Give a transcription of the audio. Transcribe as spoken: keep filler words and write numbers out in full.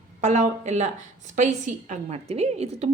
ಪಲಾವ್ ಎಲ್ಲ ಸ್ಪೈಸಿ ಆಗಿ ಮಾಡ್ತೀವಿ. ಇದು ತುಂಬ.